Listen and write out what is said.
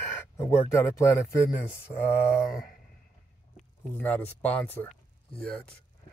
I worked out at Planet Fitness, who's not a sponsor yet.